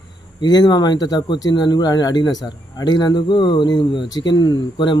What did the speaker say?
ఇదేంది మామ ఇంత తక్కువ వచ్చింది అని కూడా అడిగినా సార్. అడిగినందుకు నేను చికెన్ కొనే.